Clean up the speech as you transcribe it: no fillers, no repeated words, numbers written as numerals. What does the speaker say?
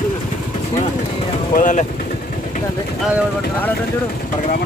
పోదాలే. చూడు.